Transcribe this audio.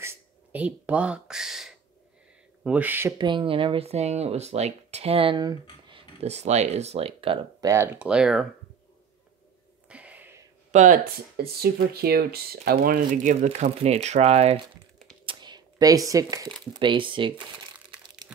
$8 with shipping and everything. It was like 10. This light is like got a bad glare. But it's super cute. I wanted to give the company a try. Basic, basic,